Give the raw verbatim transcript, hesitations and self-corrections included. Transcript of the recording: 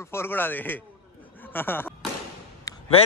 Four కూడా అది.